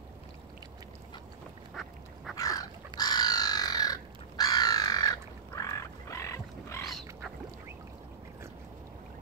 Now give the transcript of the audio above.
(no speech)